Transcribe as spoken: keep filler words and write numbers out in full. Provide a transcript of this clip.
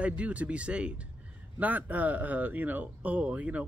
I do to be saved? Not, uh, uh, you know, oh, you know,